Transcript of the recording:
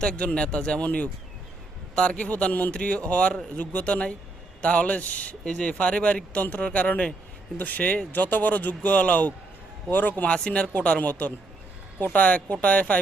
একজন নেতা যেমনই হোক, তার কি প্রধানমন্ত্রী হওয়ার যোগ্যতা নাই? তাহলে এই যে পারিবারিক তন্ত্রের কারণে কিন্তু সে যত বড় যোগ্যওয়ালা হোক, ওরকম হাসিনার কোটার মতন কোটায় কোটায়।